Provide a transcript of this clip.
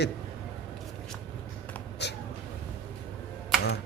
아.